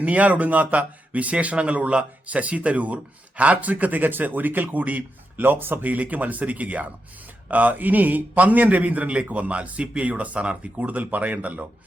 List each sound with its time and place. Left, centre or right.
0.0 s speech: right
5.8 s speech: right